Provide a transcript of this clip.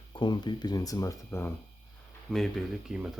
Kombi birinci mərtəbənin mebeli qiymətə.